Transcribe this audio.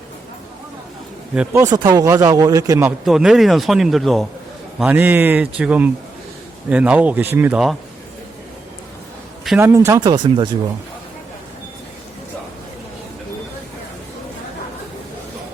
예, 버스 타고 가자고 이렇게 막 또 내리는 손님들도 많이 지금 나오고 계십니다. 피난민 장터 같습니다, 지금.